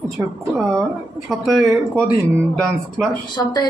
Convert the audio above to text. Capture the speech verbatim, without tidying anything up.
আচ্ছা, আহ, সপ্তাহে কদিন ডান্স ক্লাস? সপ্তাহে।